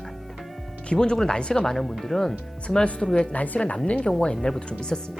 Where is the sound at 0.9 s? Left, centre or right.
Left.